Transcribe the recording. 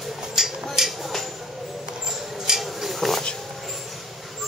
How much?